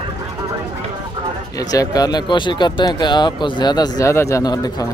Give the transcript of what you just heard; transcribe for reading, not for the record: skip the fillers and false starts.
ये चेक कर लें, कोशिश करते हैं कि आपको ज़्यादा से ज़्यादा जानवर दिखाएं।